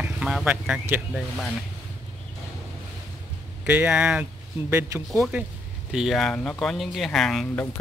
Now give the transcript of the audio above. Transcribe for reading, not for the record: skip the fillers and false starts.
Mã vạch các kiểu đây các bạn này. Cái bên Trung Quốc ấy thì nó có những cái hàng động.